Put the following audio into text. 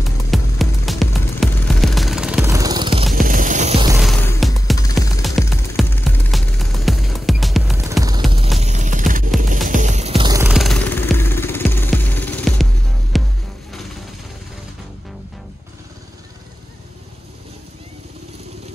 (no speech)